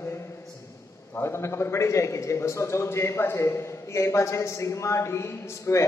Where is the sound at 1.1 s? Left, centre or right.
Left.